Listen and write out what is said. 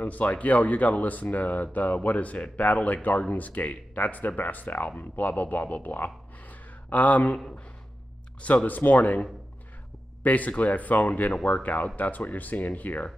It's like, yo, you got to listen to the, what is it, Battle at Gardens Gate. That's their best album, blah, blah, blah, blah, blah. So this morning, basically I phoned in a workout. That's what you're seeing here.